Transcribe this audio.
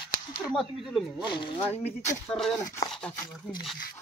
Titir mati bitu le me, ngana. Ngani miti te. Sar ya na.